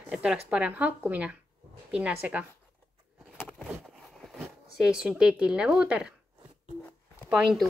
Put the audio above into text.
Et oleks parem haakumine pinnasega. Sees sünteetiline vooder, paindub.